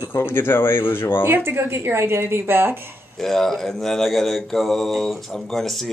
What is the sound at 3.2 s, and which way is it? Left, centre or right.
Mantra, centre.